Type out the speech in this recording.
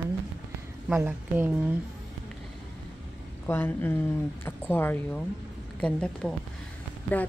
Malaking aquarium. Ganda po.